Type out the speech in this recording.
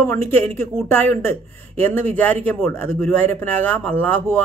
എനിക്ക് കൂട്ടായുണ്ട് എന്ന് വിചാരിക്കുമ്പോൾ, അത് ഗുരുവായൂരപ്പനാകാം, അള്ളാഹു.